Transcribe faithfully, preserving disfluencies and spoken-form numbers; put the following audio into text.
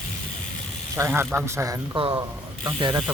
ชายหาดบางแสนก็ตั้งแต่รัฐ